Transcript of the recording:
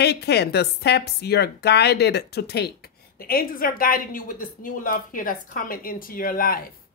Taking the steps you're guided to take. The angels are guiding you with this new love here that's coming into your life.